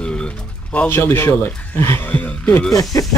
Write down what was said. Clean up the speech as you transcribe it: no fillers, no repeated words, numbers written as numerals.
Çalışıyorlar. Aynen. Böyle.